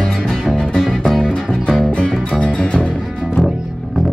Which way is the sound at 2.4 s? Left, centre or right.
Left.